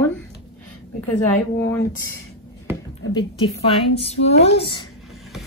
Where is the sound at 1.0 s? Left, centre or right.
Centre.